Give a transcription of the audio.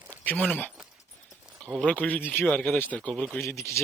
Kim oğlum o? Kobra kuyruğu dikiyor arkadaşlar. Kobra kuyruğu dikecek.